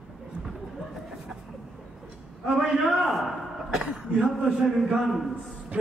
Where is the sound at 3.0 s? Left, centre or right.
Centre.